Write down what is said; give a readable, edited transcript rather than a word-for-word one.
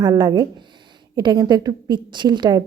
ভাল লাগে। এটা কিন্তু একটু পিচ্ছিল টাইপ।